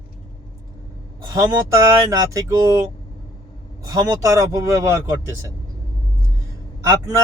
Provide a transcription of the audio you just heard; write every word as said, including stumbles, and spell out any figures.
ক্ষমতায় না থেকেও ক্ষমতার অপব্যবহার করতেছেন। আপনার।